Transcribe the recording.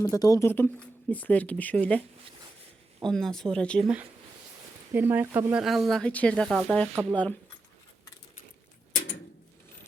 Da doldurdum. Misler gibi şöyle. Ondan sonracığıma. Benim ayakkabılar Allah içeride kaldı ayakkabılarım.